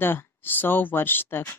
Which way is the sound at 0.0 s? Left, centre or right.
Left.